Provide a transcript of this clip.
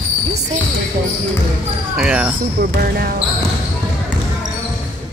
You said it so good. Yeah. Super burnout.